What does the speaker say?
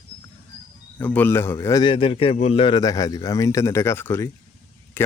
বললে হবে, ওই যে এদেরকে বললে ওরা দেখায় দিবে। আমি ইন্টারনেটে কাজ করি।